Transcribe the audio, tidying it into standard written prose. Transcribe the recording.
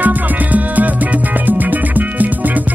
(no speech)